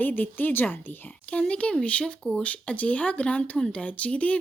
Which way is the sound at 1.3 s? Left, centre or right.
Left.